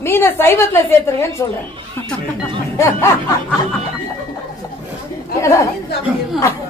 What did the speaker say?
மீனை சைவத்துல சேர்த்துருங்கன்னு சொல்றேன்.